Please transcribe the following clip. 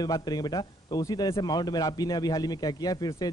बात करेंगे बेटा, तो उसी तरह से माउंट मेरापी ने अभी हाल ही में क्या किया, फिर से